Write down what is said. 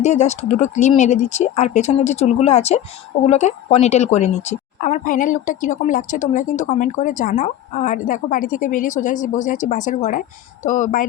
দিয়ে জাস্ট দুটো ক্লিপ মেরে দিচ্ছি, আর পেছনে যে চুলগুলো আছে ওগুলোকে পনিটেল করে নিচ্ছি। আমার ফাইনাল লুকটা কীরকম লাগছে তোমরা কিন্তু কমেন্ট করে জানাও। আর দেখো বাড়ি থেকে বেরিয়ে সোজা এসে বসে আছি বাসের গড়ায়। তো বাইরে।